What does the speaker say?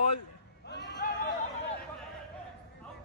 Ball.